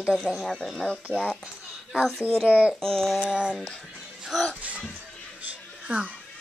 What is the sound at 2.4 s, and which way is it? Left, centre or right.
Speech, right.